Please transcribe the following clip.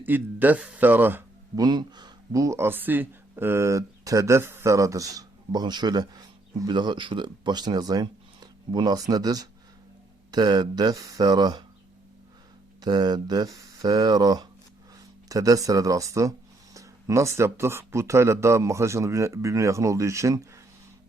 İddessera. Bu asli tedesseradır. Bakın şöyle bir daha şurada baştan yazayım. Bunun aslı nedir? Tedessera. Tedessera. Tedesseredir aslı. Nasıl yaptık? Bu ta ile da mahreç birbirine yakın olduğu için.